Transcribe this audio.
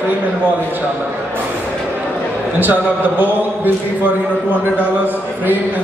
Frame and ball, inshallah. Inshallah, the ball will be for $200, frame and